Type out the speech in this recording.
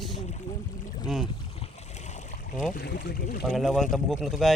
Oh, pangalawang tabugok na to, guys.